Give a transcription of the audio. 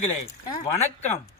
வணக்கம்.